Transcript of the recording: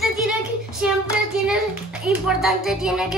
Siempre tiene, importante tiene que.